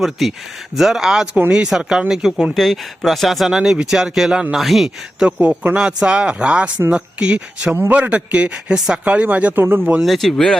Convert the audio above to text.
वरती जर आज कोणीही सरकारने किंवा कोणत्याही प्रशासनाने विचार केला नाही तर कोकणाचा ऱ्हास नक्की 100% हे सकाळी माझ्या तोंडून बोलण्याची वेळ.